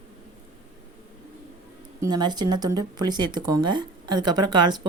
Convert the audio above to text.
இந்த மாதிரி சின்ன துண்டு புளி சேர்த்துக்கோங்க. அதுக்கப்புறம் 1/4 ஸ்பூன்.